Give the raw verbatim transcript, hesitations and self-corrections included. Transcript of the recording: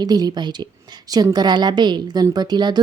दिली पाहिजे. शंकराला बेल, गणपतीला.